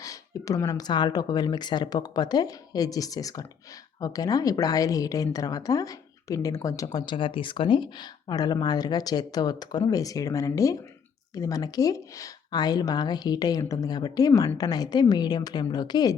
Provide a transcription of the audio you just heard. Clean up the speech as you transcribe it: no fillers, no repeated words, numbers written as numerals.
ఇప్పుడు మనం సాల్ట్ ఒకవేళ మీకు సరిపోకపోతే అడ్జస్ట్ చేసుకోండి, ఓకేనా? ఇప్పుడు ఆయిల్ హీట్ అయిన తర్వాత పిండిని కొంచెం కొంచెంగా తీసుకొని వడల మాదిరిగా చేత్తో ఒత్తుకొని వేసేయడమేనండి. ఇది మనకి ఆయిల్ బాగా హీట్ అయి ఉంటుంది కాబట్టి మంటనైతే మీడియం ఫ్లేమ్లోకి.